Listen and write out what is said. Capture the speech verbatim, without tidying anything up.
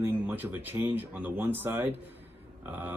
Much of a change on the one side. Uh,